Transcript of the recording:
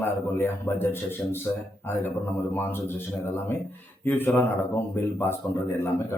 இருக்கும் இல்லையா? Budget sessions, அதுக்கப்புறம் நமக்கு மான்சூன் செஷன், இதெல்லாமே யூஸ்வலாக நடக்கும். பில் பாஸ் பண்ணுறது எல்லாமே.